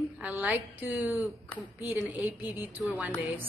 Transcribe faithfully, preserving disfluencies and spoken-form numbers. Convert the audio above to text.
I like to compete in A P B Tour one day.